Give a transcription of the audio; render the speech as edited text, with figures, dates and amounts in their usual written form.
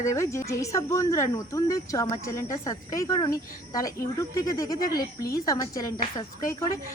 দেবে। যেই সব বন্ধুরা নতুন দেখছো, আমার চ্যানেলটা সাবস্ক্রাইব করোনি, তারা ইউটিউব থেকে দেখে থাকলে প্লিজ আমার চ্যানেলটা সাবস্ক্রাইব করে।